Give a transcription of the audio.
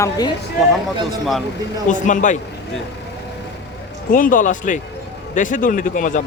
নাম কি? মোহাম্মদ উসমান। উসমান ভাই, জি। কোন দল আসলে দেশে দুর্নীতি কমে যাবে?